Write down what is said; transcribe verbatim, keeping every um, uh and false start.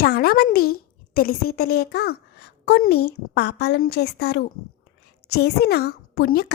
చాలామంది తెలిసి తెలియక కొన్ని పాపాలను చేస్తారు. చేసిన పుణ్య.